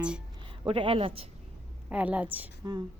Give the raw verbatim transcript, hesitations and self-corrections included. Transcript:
ওটা এলাচ। এলাচ। হুম।